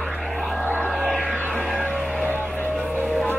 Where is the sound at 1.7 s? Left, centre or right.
Right.